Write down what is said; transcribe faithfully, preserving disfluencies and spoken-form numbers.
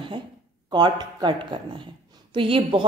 है, cot cut करना है। तो ये बहुत।